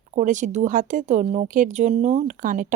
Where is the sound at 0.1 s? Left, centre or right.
Right.